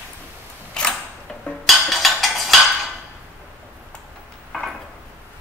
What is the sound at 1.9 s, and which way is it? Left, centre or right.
Cutlery, centre.